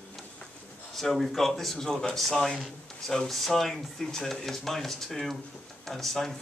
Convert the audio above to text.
So we've got, this was all about sine, so sine theta is minus 2 and sine